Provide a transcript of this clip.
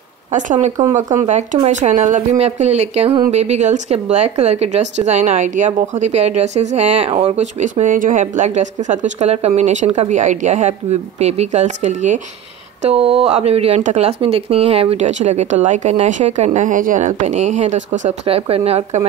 अस्सलाम वालेकुम, welcome back to my channel. अभी मैं आपके लिए लेके आया हूँ बेबी गर्ल्स के ब्लैक कलर के dress design idea. बहुत ही प्यारे ड्रेसेस हैं और कुछ इसमें जो है ब्लैक ड्रेस के साथ कुछ कलर कम्बिनेशन का भी आइडिया है आपकी बेबी गर्ल्स के लिए। तो आपने वीडियो अंत तक क्लास में देखनी है। वीडियो अच्छी लगे तो लाइक करना है, शेयर करना है। चैनल पर नए हैं तो उसको सब्सक्राइब करना है और कमेंट।